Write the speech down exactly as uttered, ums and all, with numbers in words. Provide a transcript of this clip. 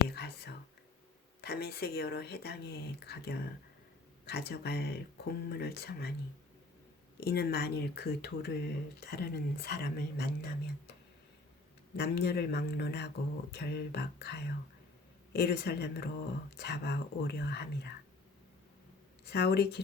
가서 다메섹 여러 회당에 가겨, 가져갈 공물을 청하니 이는 만일 그 도를 따르는 사람을 만나면 남녀를 막론하고 결박하여 예루살렘으로 잡아오려 함이라. 사울이.